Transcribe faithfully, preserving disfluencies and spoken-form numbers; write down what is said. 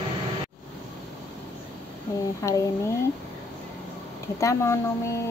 Nih, hari ini kita mau numis.